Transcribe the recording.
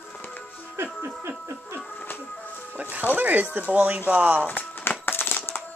What color is the bowling ball?